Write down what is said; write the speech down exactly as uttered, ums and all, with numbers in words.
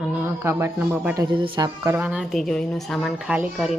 અને કબાટના બબાટ હજુ તો સાફ કરવાના, તિજોરીનો સામાન ખાલી કરી.